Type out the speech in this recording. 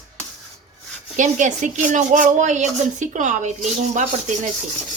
કેમ કે સિક્કીનો ગોળ હોય એકદમ શીકણો આવે એટલે હું વાપરતી નથી.